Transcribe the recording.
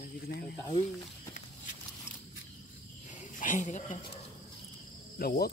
Từ từ. Ê, thì gấp cho. Đồ quốc.